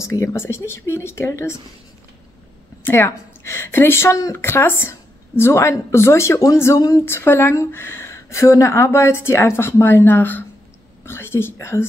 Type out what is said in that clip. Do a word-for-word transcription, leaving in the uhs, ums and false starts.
Ausgegeben, was echt nicht wenig Geld ist. Ja, finde ich schon krass, so ein, solche Unsummen zu verlangen für eine Arbeit, die einfach mal nach richtig,